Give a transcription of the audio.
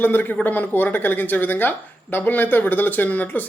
అందరికీ కూడా మనకు ఊరట కలిగించే విధంగా డబ్బులను అయితే విడుదల చేయనున్నట్లు.